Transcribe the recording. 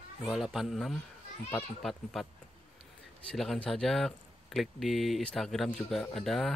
286 444. Silakan saja klik di Instagram juga ada.